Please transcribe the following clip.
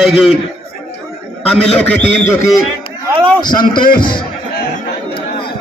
अमिलो की टीम जो कि संतोष।